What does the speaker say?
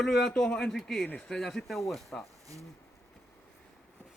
Lyö tuohon ensin kiinni se ja sitten uudestaan.